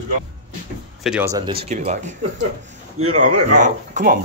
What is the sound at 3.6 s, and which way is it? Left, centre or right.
Speech, right.